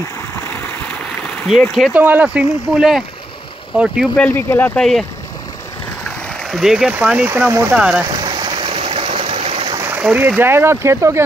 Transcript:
ये खेतों वाला स्विमिंग पूल है और ट्यूबवेल भी कहलाता है ये। देखिए पानी इतना मोटा आ रहा है और ये जाएगा खेतों के।